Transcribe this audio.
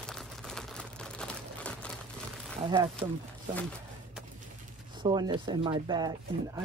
I have some soreness in my back, and I